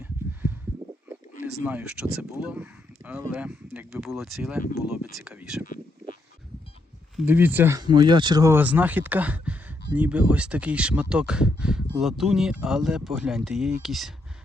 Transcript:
Не знаю, що це було, але якби було ціле, було б цікавіше. Дивіться, моя чергова знахідка. Ніби ось такий шматок латуні, але погляньте, є якісь.